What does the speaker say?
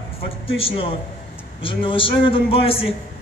Фактично, вже не лише на Донбасі.